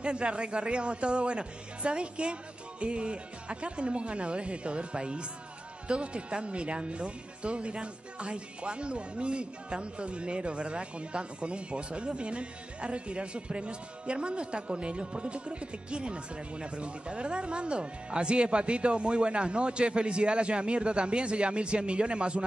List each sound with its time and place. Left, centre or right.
0.0 s speech: right